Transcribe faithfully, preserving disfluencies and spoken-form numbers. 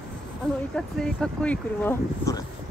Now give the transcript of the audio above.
あのいかついかっこいい車。どれ？